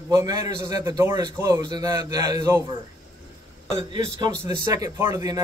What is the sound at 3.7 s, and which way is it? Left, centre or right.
A man's voice, centre.